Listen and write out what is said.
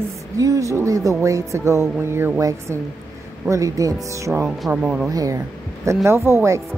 It's usually the way to go when you're waxing really dense, strong hormonal hair. The Novowax